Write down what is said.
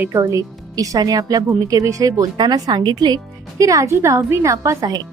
ऐकवले. ईशाने आपल्या भूमिकेविषयी बोलताना सांगितले की राजू 10वी नापास आहे.